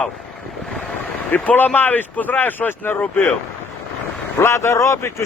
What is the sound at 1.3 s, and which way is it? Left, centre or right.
Speech, left.